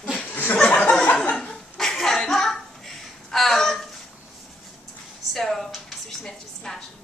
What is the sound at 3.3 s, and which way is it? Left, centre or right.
Speech, centre.